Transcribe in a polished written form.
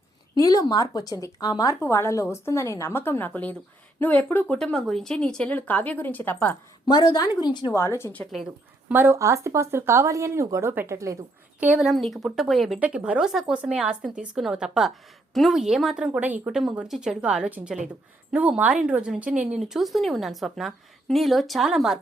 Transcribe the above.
నీలో మార్పు వచ్చింది. ఆ మార్పు వాళ్ళల్లో వస్తుందనే నమ్మకం నాకు లేదు. నువ్వెప్పుడూ కుటుంబం గురించి, నీ చెల్లెలు కావ్య గురించి తప్ప మరో దాని గురించి నువ్వు ఆలోచించట్లేదు. మరో ఆస్తిపాస్తులు కావాలి అని నువ్వు గొడవ పెట్టట్లేదు. కేవలం నీకు పుట్టబోయే బిడ్డకి భరోసా కోసమే ఆస్తిని తీసుకున్నావు తప్ప నువ్వు ఏమాత్రం కూడా ఈ కుటుంబం గురించి చెడుగా ఆలోచించలేదు. నువ్వు మారిన రోజు నుంచి నేను నిన్ను చూస్తూనే ఉన్నాను స్వప్న. నీలో చాలా మార్పు.